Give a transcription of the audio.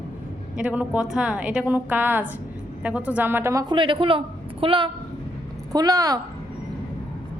এটা কোনো কথা? এটা কোনো কাজ? দেখো তো জামা টামা খুলো, এটা খুলো, খুলো, খুলো।